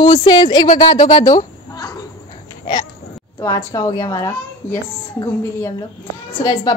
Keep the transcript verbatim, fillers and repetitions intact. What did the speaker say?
उसे एक बार गा दो, गा दो। तो आज का हो गया हमारा, यस घूम भी लिए हम लोग। So guys.